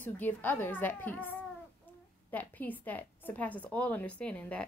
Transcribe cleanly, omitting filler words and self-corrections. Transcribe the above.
To give others that peace, that peace that surpasses all understanding, that